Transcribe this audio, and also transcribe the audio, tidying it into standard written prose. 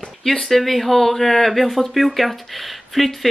Just det, vi har fått bokat flyttfirma.